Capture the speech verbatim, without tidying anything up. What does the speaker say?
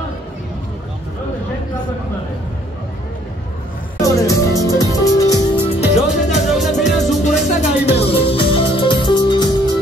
ჟოზე და ჟოზეფინას უყურეს და გაიმეორეს.